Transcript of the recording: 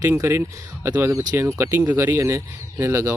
કરીને અથવા તો પછી એનું કટિંગ કરી અને એને લગાવવામાં.